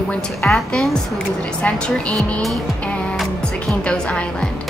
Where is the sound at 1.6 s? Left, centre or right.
Centre.